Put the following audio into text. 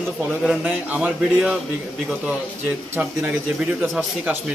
Follow করেন নাই। আমার ভিডিও বিগত যে 4 দিন আগে যে ভিডিওটা ছাড়ছি কাশ্মীর।